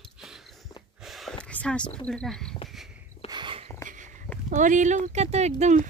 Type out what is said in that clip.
सांस फूल रहा है। और ये लोग का तो एकदम।